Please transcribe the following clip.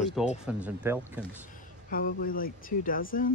Dolphins and pelicans. Probably like 2 dozen.